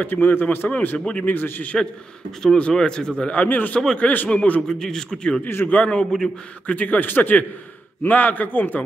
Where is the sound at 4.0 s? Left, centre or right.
Left.